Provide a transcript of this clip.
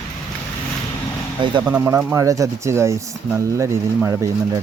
Guys, അപ്പം നമ്മുടെ മഴ ചതിച്ച് ഗൈസ്, നല്ല രീതിയിൽ മഴ പെയ്യുന്നുണ്ട്.